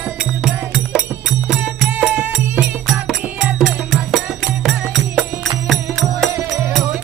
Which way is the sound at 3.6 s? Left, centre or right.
Centre.